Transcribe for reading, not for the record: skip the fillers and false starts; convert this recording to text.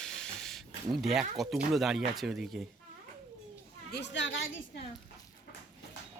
ওই দেখ কতগুলো দাঁড়িয়ে আছে ওদিকে। দিস না, গায়ে দিস না।